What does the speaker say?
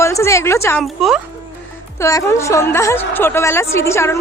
বলছে যে এগুলো চাপবো। তো এখন সন্ধ্যা, ছোটবেলার স্মৃতিচারণ।